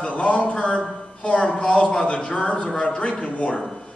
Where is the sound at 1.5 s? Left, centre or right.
Left.